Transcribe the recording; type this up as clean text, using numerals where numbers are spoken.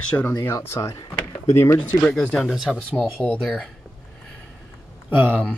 Showed on the outside. Where the emergency brake goes down does have a small hole there.